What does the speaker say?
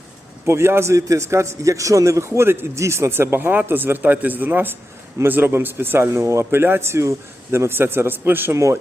Пов'язуєте, скажете, якщо не виходить, і дійсно це багато, звертайтесь до нас, ми зробимо спеціальну апеляцію, де ми все це розпишемо.